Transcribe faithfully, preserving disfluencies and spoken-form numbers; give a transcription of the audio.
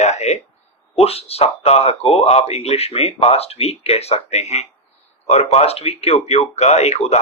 है, उस सप्ताह को आप इंग्लिश में पास्ट वीक कह सकते हैं। और पास्ट वीक के उपयोग का एक उदाहरण।